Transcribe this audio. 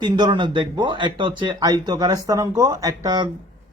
তিন ধরনের দেখব। একটা হচ্ছে আয়তকার স্থানাঙ্ক, একটা